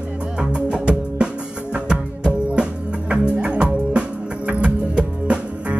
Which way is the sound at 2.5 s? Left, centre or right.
Centre.